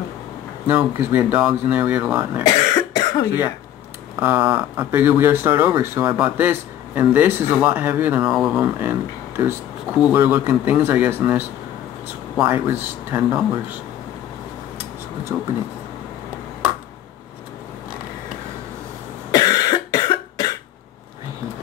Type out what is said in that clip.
No, because we had dogs in there, we had a lot in there. Oh, so yeah. I figured we gotta start over, so I bought this, and this is a lot heavier than all of them, and there's cooler looking things, I guess, in this. That's why it was $10. So let's open it. I hate